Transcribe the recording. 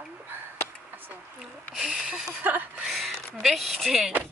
Achso. Wichtig.